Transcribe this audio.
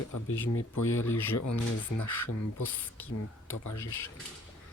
Abyśmy pojęli, że On jest naszym boskim towarzyszem.